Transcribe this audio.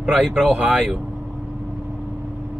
Para ir para Ohio.